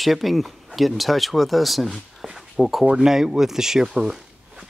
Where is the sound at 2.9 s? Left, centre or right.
Centre.